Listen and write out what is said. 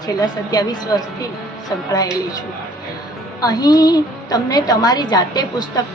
છેલ્લા 27 વર્ષથી સંકળાયેલી છું. અહીં તમને તમારી જાતે પુસ્તક.